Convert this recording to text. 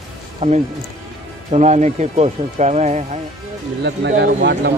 हमें सुनाने की कोशिश कर रहे हैं। Millat Nagar ward.